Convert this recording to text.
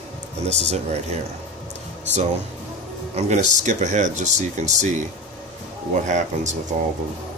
And this is it right here. So I'm going to skip ahead just so you can see what happens with all the